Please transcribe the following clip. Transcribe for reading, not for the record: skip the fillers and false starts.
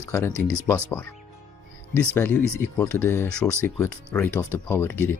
Current in this busbar. This value is equal to the short circuit rate of the power grid.